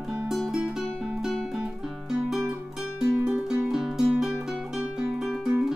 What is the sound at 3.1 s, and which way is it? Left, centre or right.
Music, right.